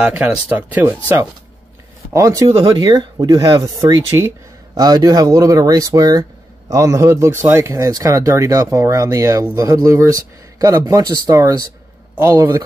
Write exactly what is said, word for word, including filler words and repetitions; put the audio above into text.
Uh, kind of stuck to it. So, onto the hood here, we do have three Chi. Uh, I do have a little bit of race wear on the hood, looks like. It's kind of dirtied up all around the, uh, the hood louvers. Got a bunch of stars all over the